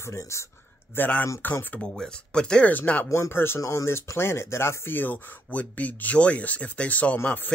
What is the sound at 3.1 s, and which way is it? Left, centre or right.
Speech, left.